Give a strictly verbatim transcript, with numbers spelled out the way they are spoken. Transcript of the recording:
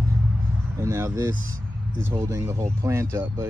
And now this is holding the whole plant up. But